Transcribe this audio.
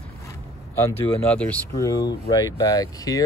Undo another screw right back here.